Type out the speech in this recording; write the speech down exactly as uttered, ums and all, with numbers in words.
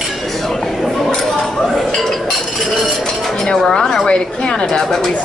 You know, we're on our way to Canada, but we